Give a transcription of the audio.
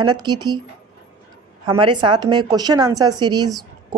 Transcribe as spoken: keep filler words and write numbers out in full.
मेहनत की थी, हमारे साथ में question answer series.